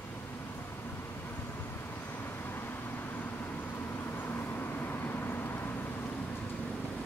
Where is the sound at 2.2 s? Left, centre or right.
Left.